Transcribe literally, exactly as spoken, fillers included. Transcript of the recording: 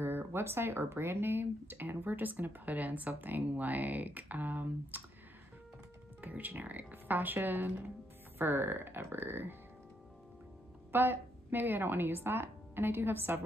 Website or brand name, and we're just gonna put in something like um, very generic, fashion forever. But maybe I don't wanna use that. And I do have several.